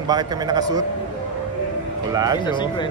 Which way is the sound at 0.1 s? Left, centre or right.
Centre.